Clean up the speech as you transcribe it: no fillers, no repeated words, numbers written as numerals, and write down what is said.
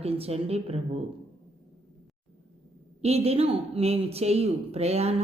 ఆలకించండి ప్రభు. ఈ దినం మేము చేయు ప్రయాణ.